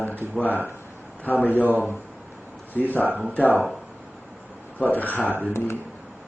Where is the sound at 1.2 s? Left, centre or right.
Left.